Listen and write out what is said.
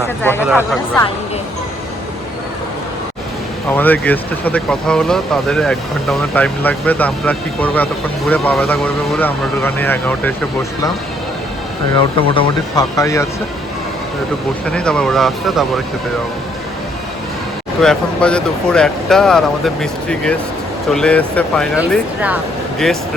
বসা জায়গা থাকবে না। সানডে। আমাদের গেস্টের সাথে কথা হলো, তাদের 1 ঘন্টা মতো টাইম লাগবে। তা আমরা কি করবো, এতক্ষণ ঘুরে পা ব্যথা করবে বলে আমরা একটুখানি হ্যাং আউটে এসে বসলাম। হ্যাং আউটটা মোটামুটি ফাঁকাই আছে, তো একটু বসে নিই, তারপর ওরা আসলে তারপরে খেতে যাবো। তো এখন বাজে দুপুর 1টা, আর আমাদের মিস্ট্রি গেস্ট চলে এসেছে ফাইনালি। গেস্ট।